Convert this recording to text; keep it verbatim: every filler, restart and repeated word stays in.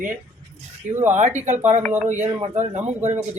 ಇವರು ಆರ್ಟಿಕಲ್ ಫಾರಮ್ನವರು ಏನು ಮಾಡ್ತಾರೆ, ನಮಗೆ ಬರಬೇಕು.